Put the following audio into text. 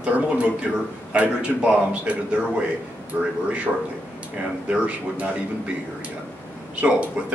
Thermonuclear hydrogen bombs headed their way very, very shortly, and theirs would not even be here yet. So, with